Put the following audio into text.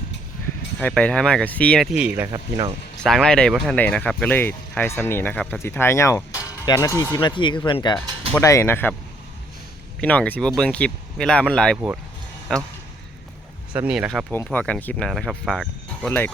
ถ่ายไปถ่ายมาก็4 นาทีอีกแล้วครับพี่น้องสร้างรายได้บ่ทันได้นะครับ ก็เลยถ่ายส่ำนี้นะครับถ้าสิถ่ายยาว8 นาที10 นาทีคือเพิ่นก็บ่ได้นะครับ พี่น้องก็สิบ่เบิ่งคลิปเวลามันหลายโพด เอ้า ส่ำนี้แหละครับผมพ้อกันคลิปหน้านะครับ ฝากกดไลค์